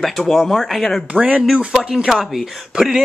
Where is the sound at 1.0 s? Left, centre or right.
Right.